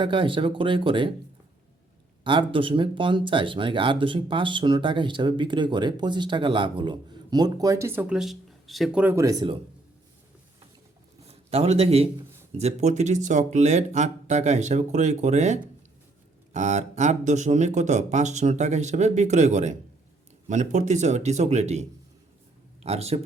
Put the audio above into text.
টাকা হিসাবে ক্রয় করে 8.50, মানে 8.50 টাকা হিসাবে বিক্রয় করে 25 টাকা লাভ হলো। মোট কয়টি চকলেট সে ক্রয় করেছিল? তাহলে দেখি যে প্রতিটি চকলেট 8 টাকা হিসাবে ক্রয় করে আর আট দশমিক কত 50 টাকা হিসাবে বিক্রয় করে, মানে প্রতিটি চকলেটই। আর সে